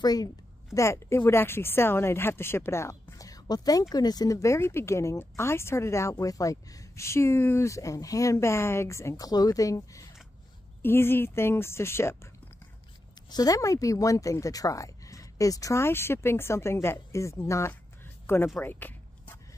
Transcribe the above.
Afraid that it would actually sell and I'd have to ship it out. Well, thank goodness in the very beginning, I started out with like shoes and handbags and clothing, easy things to ship. So that might be one thing to try, is try shipping something that is not going to break.